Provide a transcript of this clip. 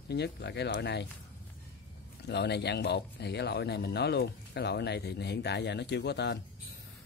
Thứ nhất là cái loại này, loại này dạng bột, thì cái loại này mình nói luôn, cái loại này thì hiện tại giờ nó chưa có tên.